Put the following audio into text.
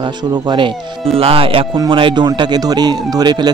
শুরু করে। আল্লাহ, এখন মনে হয় ড্রোনটাকে ধরে ধরে ফেলে।